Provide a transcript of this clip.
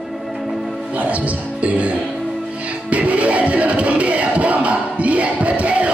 Bwana asifiwe sana. Amen. Biblia tena inatuambia ya kwamba Petero.